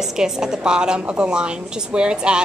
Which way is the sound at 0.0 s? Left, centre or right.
Centre.